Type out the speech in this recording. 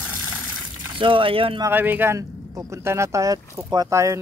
So ayun mga kaibigan, pupunta na tayo at kukuha tayo.